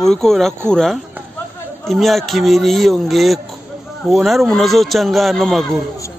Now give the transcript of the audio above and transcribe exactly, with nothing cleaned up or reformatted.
Buriko burakura, imyaka ibiri yiyongeyeko, mubona hari umuntu azoca ngaha n'amaguru.